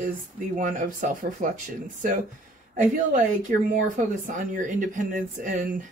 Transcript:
Is the one of self-reflection. So I feel like you're more focused on your independence and